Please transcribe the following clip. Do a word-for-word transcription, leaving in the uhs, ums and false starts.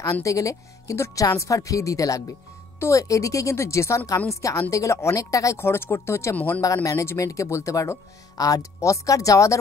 আনতে গেলে কিন্তু ট্রান্সফার ফি দিতে লাগবে। তো এদিকে কিন্তু জেসন কামিংসকে আনতে গেলে অনেক টাকাই খরচ করতে হচ্ছে মোহনবাগান ম্যানেজমেন্টকে বলতে পারো। আর অস্কার জাওয়াদার।